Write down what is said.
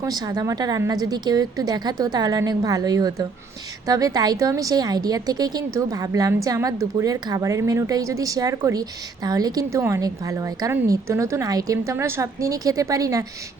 সাদামাটা রান্না যদি কেউ একটু দেখাতো তাহলে অনেক ভালোই হতো। তবে তাই তো আমি সেই আইডিয়া থেকেই কিন্তু ভাবলাম যে আমার দুপুরের খাবারের মেনুটাই যদি শেয়ার করি তাহলে কিন্তু অনেক ভালো হয়, কারণ নিত্য নতুন আইটেম তো আমরা সব দিনই খেতে পারি না।